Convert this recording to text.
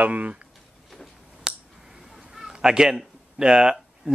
Again,